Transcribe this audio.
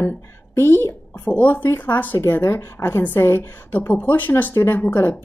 B for all three classes together, I can say the proportion of students who got a